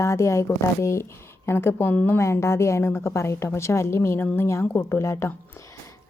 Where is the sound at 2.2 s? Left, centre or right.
Left.